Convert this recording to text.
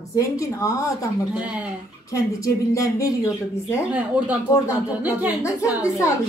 Zengin ağa adamıydı. He. Kendi cebinden veriyordu bize. He, oradan topladığını kendisi alıyor.